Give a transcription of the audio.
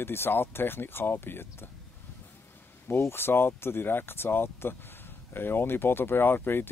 Die Saattechnik anbieten. Mulchsaaten, Direktsaaten, ohne Bodenbearbeitung.